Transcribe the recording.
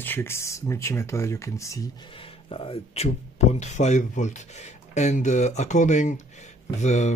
Strix multimeter, you can see 2.5 volt, and according the